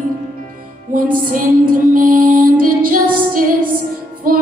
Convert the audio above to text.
When sin demanded justice for